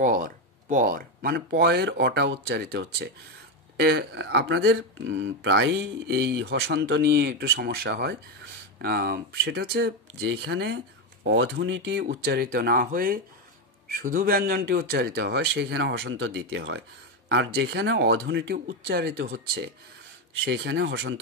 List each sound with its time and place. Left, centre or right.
0.0 s speech: right
6.4 s speech: right
6.8 s speech: right